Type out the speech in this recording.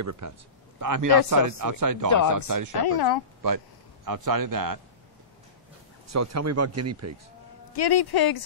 Favorite pets. I mean, outside of dogs, outside of shepherds. I know. But outside of that, so tell me about guinea pigs. Guinea pigs.